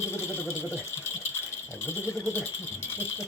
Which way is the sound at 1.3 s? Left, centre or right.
Left.